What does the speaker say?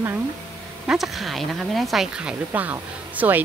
มั้ง น่าจะขายนะคะ ไม่แน่ใจขายหรือเปล่า สวย